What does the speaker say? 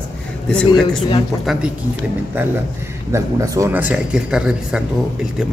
De seguridad que son muy importantes y hay que incrementarlas en algunas zonas. Hay que estar revisando el tema.